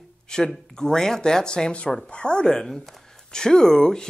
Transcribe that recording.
should grant that same sort of pardon to